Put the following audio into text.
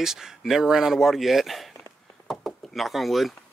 Never ran out of water yet. Knock on wood.